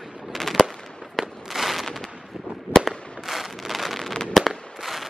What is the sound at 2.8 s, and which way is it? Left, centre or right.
Fireworks, centre.